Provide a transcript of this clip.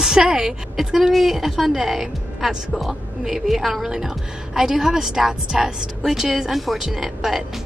Say. It's gonna be a fun day at school, maybe, I don't really know. I do have a stats test, which is unfortunate, but